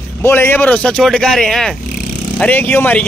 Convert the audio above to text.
भोले के भरोसा छोड़ के आ रहे हैं। अरे एक यो हमारी।